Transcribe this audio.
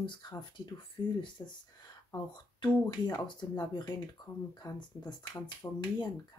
Kraft, die du fühlst, dass auch du hier aus dem Labyrinth kommen kannst und das transformieren kannst.